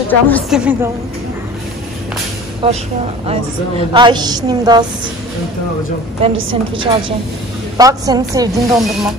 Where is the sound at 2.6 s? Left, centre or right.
Centre.